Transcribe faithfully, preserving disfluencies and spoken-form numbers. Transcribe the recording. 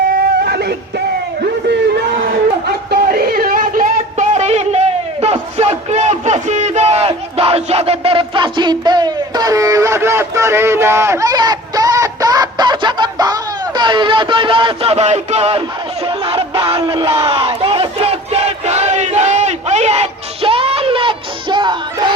আমি কে? তরি লাগলে তরি নে। দর্শকরে ফাঁসি দে। দর্শকদের ফাঁসি দে। তরি লাগলে তরি নে। এই একটা একটা দর্শক। দইরা দইরা সবাই কর। সোনার বাংলায় দর্শকদের ঠাঁই নাই। ওই অ্যাকশন, অ্যাকশন।